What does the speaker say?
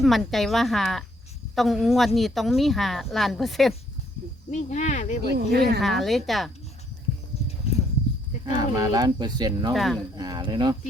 มั่นใจว่าหาต้องงวดนี้ต้องมี5 ล้านเปอร์เซ็นต์ วิ่งห้าเลยบ่ วิ่ง วิ่งหาเลยจ้ะ ห้ามาล้านเปอร์เซ็นต์เนาะ จ้ะ วิ่งหาเลยเนาะ